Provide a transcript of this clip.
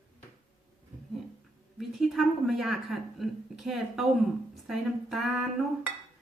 เนี่ยวิธีทำก็ไม่ยากค่ะ แค่ต้มใส่น้ำตาลเนาะ